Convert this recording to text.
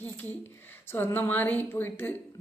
கீக்கி. So அந்த மாதிரி போயிட்டு.